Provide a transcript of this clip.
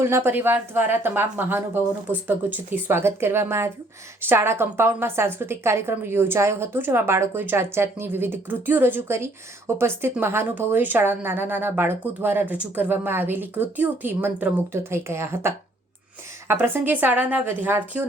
સ્કૂલના પરિવાર દ્વારા તમામ મહાનુભાવોનું પુષ્પગુચ્છથી સ્વાગત કરવામાં આવ્યું. શાળા કમ્પાઉન્ડમાં સાંસ્કૃતિક કાર્યક્રમ યોજાયો હતો, જેમાં બાળકોએ જાત જાતની વિવિધ કૃતિઓ રજૂ કરી. ઉપસ્થિત મહાનુભાવોએ શાળાના નાના નાના બાળકો દ્વારા રજૂ કરવામાં આવેલી કૃતિઓથી મંત્રમુગ્ધ થઈ ગયા હતા. આ પ્રસંગે શાળાના વિદ્યાર્થીઓ.